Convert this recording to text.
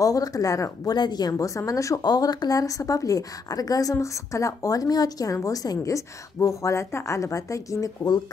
Og'riqlar bo'ladigan bo'lsa, mana shu og'riqlar sababli orgazm his qila olmayotgan bo'lsangiz, bu holatda albatta ginekolog.